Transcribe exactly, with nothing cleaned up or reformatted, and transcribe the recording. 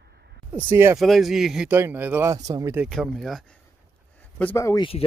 So yeah, for those of you who don't know, the last time we did come here was about a week ago.